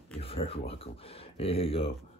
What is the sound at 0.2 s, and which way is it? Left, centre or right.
Speech, centre.